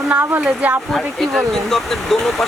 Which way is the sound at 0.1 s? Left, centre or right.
Right.